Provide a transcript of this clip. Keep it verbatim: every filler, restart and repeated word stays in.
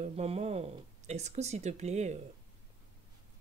Maman, est-ce que s'il te plaît, euh,